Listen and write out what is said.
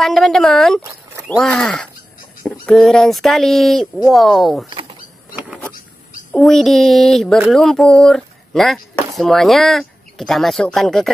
Teman-teman. Wah, keren sekali. Wow. Widih, berlumpur. Nah, semuanya kita masukkan ke